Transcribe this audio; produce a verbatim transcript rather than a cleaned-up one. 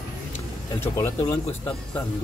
El chocolate blanco está tan